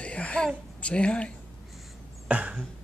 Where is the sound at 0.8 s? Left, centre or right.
Left.